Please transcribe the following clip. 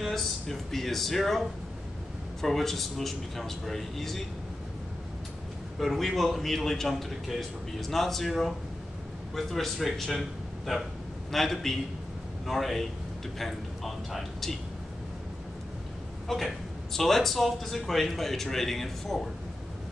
Is if b is 0, for which the solution becomes very easy. But we will immediately jump to the case where b is not 0, with the restriction that neither b nor a depend on time t. Okay, so let's solve this equation by iterating it forward.